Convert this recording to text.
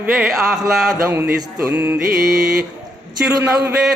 ఆహ్లాదం నిస్తుంది, చిరునవ్వే.